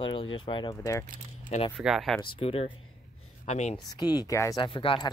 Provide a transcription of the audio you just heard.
Literally just right over there. And I forgot how to scooter. I mean, ski, guys. I forgot how